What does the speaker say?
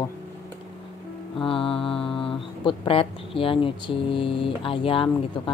Putpret ya, nyuci ayam gitu kan.